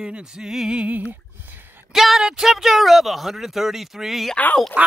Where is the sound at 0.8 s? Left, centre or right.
Right.